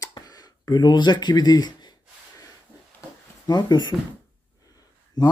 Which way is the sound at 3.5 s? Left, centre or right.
Left.